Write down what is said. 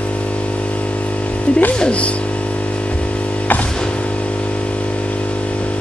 It is.